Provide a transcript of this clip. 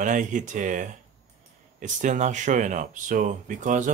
When I hit here, it's still not showing up. So because